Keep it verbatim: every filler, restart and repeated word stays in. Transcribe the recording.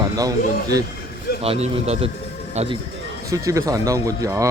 안 나온 건지 아니면 다들 아직 술집에서 안 나온 건지. 아.